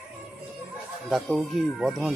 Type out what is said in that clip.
ডাক্তারবাবু কি বর্ধমান?